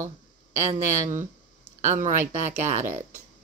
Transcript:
And then I'm right back at it.